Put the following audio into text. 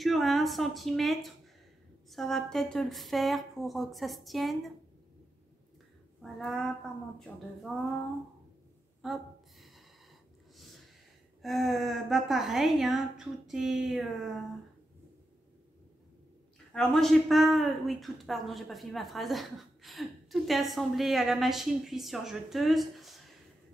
À 1 cm, ça va peut-être le faire pour que ça se tienne. Voilà, parementure devant. Hop. Bah pareil, hein, tout est... Alors moi j'ai pas... Oui, tout, pardon, j'ai pas fini ma phrase. Tout est assemblé à la machine puis sur jeteuse.